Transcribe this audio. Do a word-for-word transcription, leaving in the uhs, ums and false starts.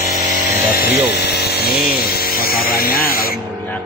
Honda Brio. Ini kotorannya kalau mau lihat.